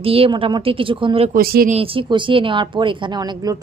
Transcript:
দিয়ে মোটামুটি কিছুক্ষণ ধরে কষিয়ে নিয়েছি। কষিয়ে নেওয়ার পর এখানে অনেকগুলো